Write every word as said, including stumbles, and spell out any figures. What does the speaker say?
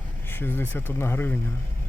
шістдесят одна гривня.